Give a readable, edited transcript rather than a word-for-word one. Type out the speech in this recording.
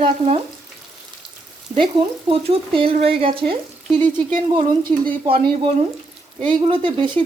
রাখলাম। দেখুন প্রচুর তেল রয়ে গেছে। চিলি চিকেন বলুন, চিলি পনির বলুন, এইগুলোতে বেশি।